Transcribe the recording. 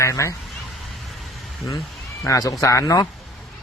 ไหม น่าสงสารเนาะ